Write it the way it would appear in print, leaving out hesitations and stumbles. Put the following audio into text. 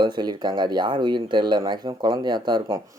சொல்லியிருக்காங்க. அது யார் உயிர்னு தெரில, மேக்ஸிமம் குழந்தையாக தான் இருக்கும்.